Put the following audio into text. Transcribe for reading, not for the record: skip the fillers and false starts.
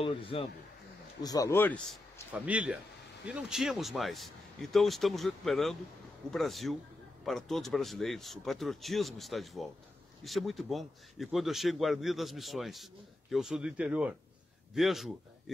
Valorizando os valores, família, e não tínhamos mais. Então estamos recuperando o Brasil para todos os brasileiros. O patriotismo está de volta. Isso é muito bom. E quando eu chego em Guarani das Missões, que eu sou do interior, vejo